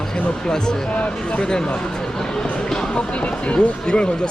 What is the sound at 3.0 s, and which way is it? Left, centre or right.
Speech, left.